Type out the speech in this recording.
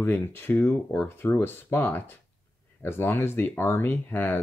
Moving to or through a spot, as long as the army